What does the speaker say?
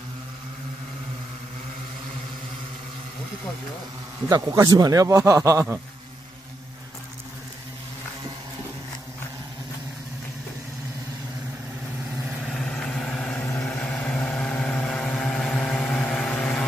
어디까지야? 일단 거기까지만 해봐.